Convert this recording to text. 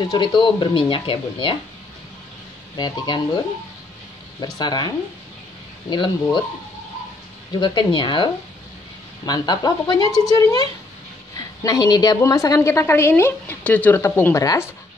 Cucur itu berminyak ya Bun ya. Perhatikan Bun, bersarang, ini lembut, juga kenyal. Mantap lah pokoknya cucurnya. Nah ini dia Bu masakan kita kali ini, cucur tepung beras.